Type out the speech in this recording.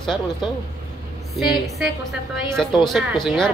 Árboles, todo. Seco, está todo ahí. Está todo seco, sin árbol.